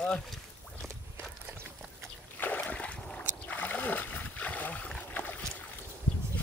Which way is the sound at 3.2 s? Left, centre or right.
Left.